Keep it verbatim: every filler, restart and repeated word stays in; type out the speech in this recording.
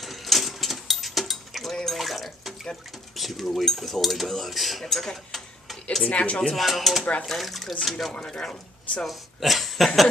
Way, way better. Good. Super weak with holding my lungs. It's okay. It's natural to want to hold breath in because you don't want to drown. So.